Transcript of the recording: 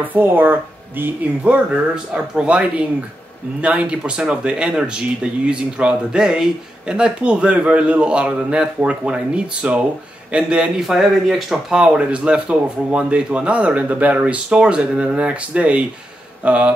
Therefore, the inverters are providing 90% of the energy that you're using throughout the day, and I pull very, very little out of the network when I need so. And then if I have any extra power that is left over from one day to another, then the battery stores it, and then the next day,